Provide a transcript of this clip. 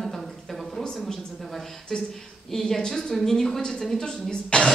Там какие-то вопросы может задавать. То есть, и я чувствую, мне не хочется не то, что не спать.